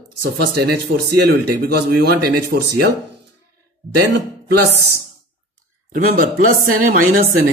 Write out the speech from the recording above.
So first NH4Cl will take because we want NH4Cl. Then plus, remember plus Na minus Na.